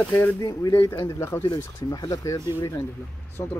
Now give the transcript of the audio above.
خير الدين ولاية عين دفله خوتي، لو يسقسي محلات خير الدين ولاية عين دفله centre.